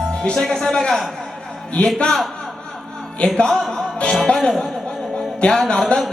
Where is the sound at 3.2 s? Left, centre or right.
Left.